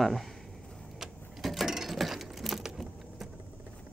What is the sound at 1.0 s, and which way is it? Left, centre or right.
Sewing machine, centre.